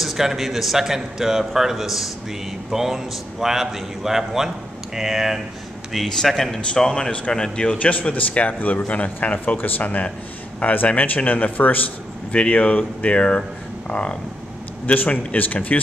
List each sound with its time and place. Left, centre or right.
0.0 s a man's voice: centre
5.9 s speech: centre
6.7 s a man's voice: centre; by 15.8 s left